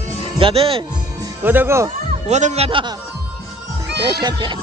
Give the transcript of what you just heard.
गधे, वो देखो, वो देखो गधा।